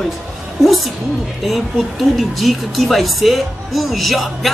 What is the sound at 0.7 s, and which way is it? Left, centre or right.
Speech, centre.